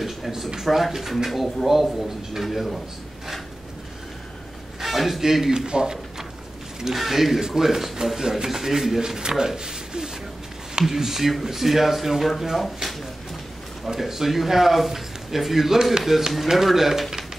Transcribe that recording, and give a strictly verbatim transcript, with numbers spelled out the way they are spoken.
And subtract it from the overall voltage of the other ones. I just gave you part, just gave you the quiz right there. I just gave you the extra credit. Do you see, see how it's gonna work now? Yeah. Okay, so you have, if you looked at this, remember that.